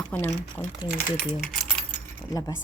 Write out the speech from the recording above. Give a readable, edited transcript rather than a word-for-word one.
Ako ng konting video. Labas.